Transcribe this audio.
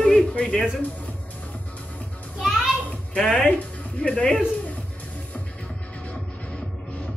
Are you dancing? Okay. Okay. You gonna dance?